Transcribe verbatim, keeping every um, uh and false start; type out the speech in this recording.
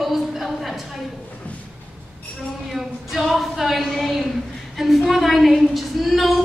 Goes without that title. Romeo, doff thy name, and for thy name, which is no